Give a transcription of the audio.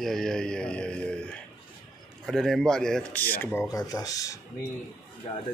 Ya. Ada nembak dia ke bawah ke atas. Ini nggak ada.